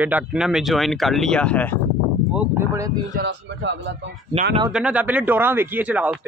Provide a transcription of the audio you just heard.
Doctor ने हमें join कर लिया है। वो बड़े बड़े तीन चार मैं उठा के लाता हूँ। ना ना, उधर ना, पहले डोरा देखिए, चला।